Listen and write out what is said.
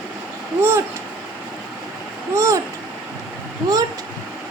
উঠ, উঠ, উঠ।